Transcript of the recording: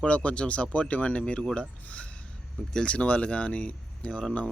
కూడా కొంచెం సపోర్ట్ ఇవ్వండి మీరు కూడా, మీకు తెలిసిన వాళ్ళు కానీ ఎవరన్నా.